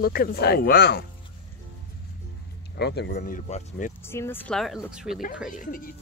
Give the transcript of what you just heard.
Look inside. Oh wow. I don't think we're going to need to buy tomatoes. Seeing this flower, it looks really pretty.